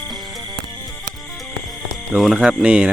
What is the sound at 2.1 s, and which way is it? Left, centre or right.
Speech, right.